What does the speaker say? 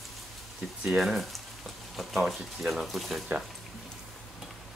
Txias txias na, tau txias txias los kuj tsis cas.